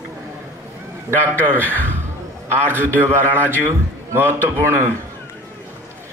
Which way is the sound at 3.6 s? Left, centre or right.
Right.